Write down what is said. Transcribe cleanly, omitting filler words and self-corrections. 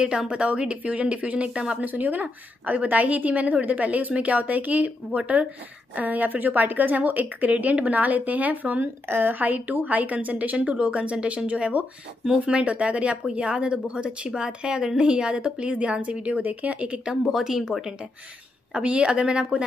ये टर्म पता होगी, डिफ्यूजन। डिफ्यूजन एक टर्म आपने सुनी होगी ना, अभी बताई ही थी मैंने थोड़ी देर पहले ही। उसमें क्या होता है कि वाटर या फिर जो पार्टिकल्स हैं वो एक ग्रेडियंट बना लेते हैं from high to high concentration to low concentration, जो है वो मूवमेंट होता है। अगर ये आपको याद है तो बहुत अच्छी बात है, अगर नहीं याद है तो प्लीज़ ध्यान से वीडियो को देखें, एक एक टर्म बहुत ही इंपॉर्टेंट है। अब ये अगर मैंने आपको